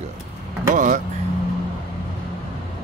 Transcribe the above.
Good. But